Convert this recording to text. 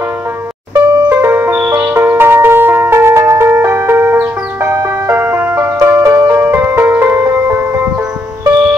(no speech)